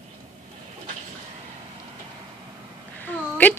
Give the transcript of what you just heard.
Good.